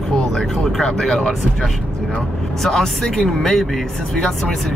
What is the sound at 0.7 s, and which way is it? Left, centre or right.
Speech, centre.